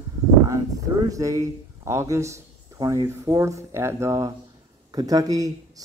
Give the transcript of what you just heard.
On Thursday, August 24th at the Kentucky